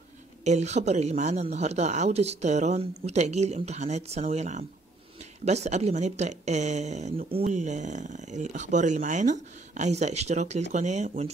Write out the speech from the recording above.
الخبر اللي معانا النهاردة عودة الطيران وتأجيل امتحانات الثانوية العامة. بس قبل ما نبدأ نقول الأخبار اللي معانا، عايزة اشتراك للقناة.